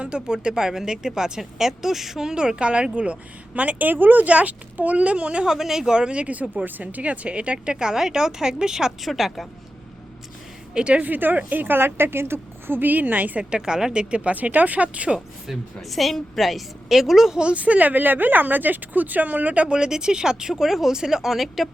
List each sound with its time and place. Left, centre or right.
0.0 s a woman's voice: centre
5.5 s a woman's voice: centre
9.0 s a woman's voice: centre
10.8 s speech: right
12.9 s speech: right
13.4 s speech: centre
14.3 s a woman's voice: right
15.4 s a woman's voice: centre
17.4 s speech: right
19.6 s speech: centre